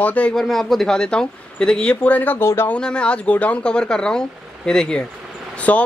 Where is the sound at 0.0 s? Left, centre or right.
Centre.